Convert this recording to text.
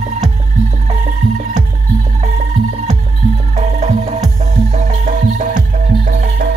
(no speech)